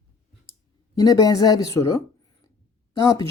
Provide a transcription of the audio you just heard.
Yine benzer bir soru. Ne yapacağım?